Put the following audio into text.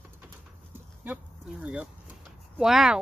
Yep, there we go. Wow.